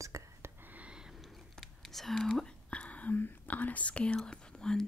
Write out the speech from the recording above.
Good. So, on a scale of 1